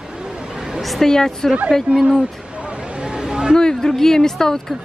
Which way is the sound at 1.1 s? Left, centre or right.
Centre.